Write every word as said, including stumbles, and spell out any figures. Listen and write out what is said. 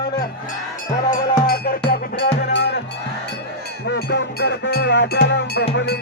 बोला बोला करत्या कुत्र्या जनान. मुकम करते वाचालम.